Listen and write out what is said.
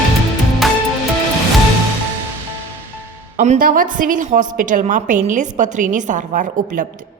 Ahmedabad civil હોસ્પિટલમાં painless પથરીની સારવાર ઉપલબ્ધ.